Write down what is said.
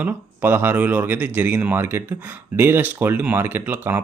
16,000 వరకు అయితే జరిగింది market. Deluxe quality మార్కెట్లో.